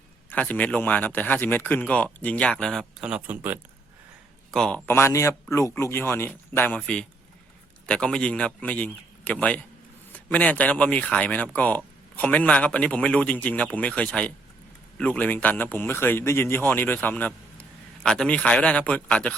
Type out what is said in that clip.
50 เมตรลงมานะครับ แต่ 50 เมตรขึ้นก็ยิงยากแล้วนะครับสำหรับศูนย์เปิด ก็ประมาณนี้ครับลูกยี่ห้อนี้ได้มาฟรี แต่ก็ไม่ยิงนะครับ ไม่ยิงเก็บไว้ ไม่แน่ใจนะว่ามีขายไหมนะครับ ก็คอมเมนต์มาครับ อันนี้ผมไม่รู้จริงๆนะผมไม่เคยใช้ ลูกเลมิงตันนะผมไม่เคยได้ยินยี่ห้อนี้ด้วยซ้ำนะครับ อาจจะมีขายก็ได้นะอาจจะ